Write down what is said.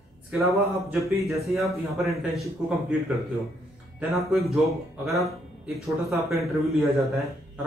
इसके अलावा आप जब भी जैसे ही आप यहाँ पर इंटर्नशिप को कंप्लीट करते हो, then आपको एक जॉब, अगर आप एक छोटा सा आपका इंटरव्यू लिया जाता है।